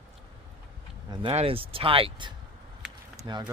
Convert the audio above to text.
And that is tight. Now go.